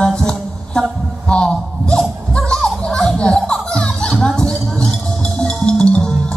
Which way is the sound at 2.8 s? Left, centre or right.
Centre.